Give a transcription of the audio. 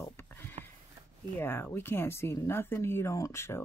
Yeah, we can't see nothing he don't show.